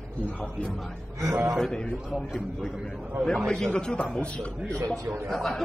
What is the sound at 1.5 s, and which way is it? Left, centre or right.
A man's voice, centre.